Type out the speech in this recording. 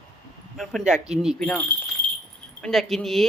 มันเพิ่นอยากกินอีกพี่น้อง มันอยากกินอี